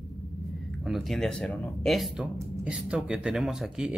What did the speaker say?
Cuando tiende a 0, ¿no? Esto que tenemos aquí.